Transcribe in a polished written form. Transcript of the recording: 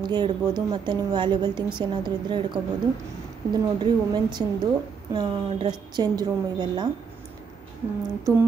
ಇಡ್ಬೋದು ಮತ್ತು ನಿಮ್ಮ ವ್ಯಾಲ್ಯೂಬಲ್ ಥಿಂಗ್ಸ್ ಏನಾದರೂ ಇದ್ದರೆ ಇಡ್ಕೋಬೋದು. ಇದು ನೋಡ್ರಿ, ವುಮೆನ್ಸಿಂದು dress change room ಇವೆಲ್ಲ. ತುಂಬ.